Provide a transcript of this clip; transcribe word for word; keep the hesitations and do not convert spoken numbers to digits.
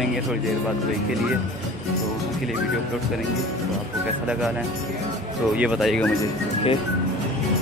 थोड़ी देर बाद दुबई के लिए, तो वहाँ के लिए वीडियो अपलोड करेंगे। तो आपको कैसा लगा रहा है तो ये बताइएगा मुझे। ओके।